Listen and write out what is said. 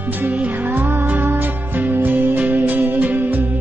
Di hati.